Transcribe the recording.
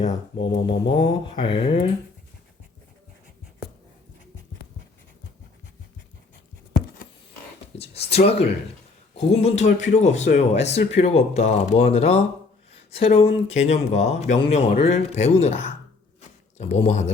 뭐뭐뭐뭐 할. 그치? Struggle. 고군분투할 필요가 없어요. 애쓸 필요가 없다. 뭐 하느라? 새로운 개념과 명령어를 배우느라. 자, 뭐뭐 하느라.